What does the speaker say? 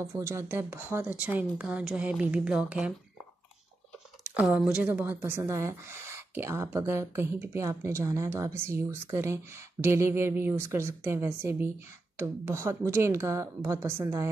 हो जाता है। बहुत अच्छा इनका जो है बीबी ब्लॉक है और मुझे तो बहुत पसंद आया कि आप अगर कहीं पे भी आपने जाना है तो आप इसे यूज़ करें, डेली वेयर भी यूज़ कर सकते हैं वैसे भी। तो बहुत मुझे इनका बहुत पसंद आया।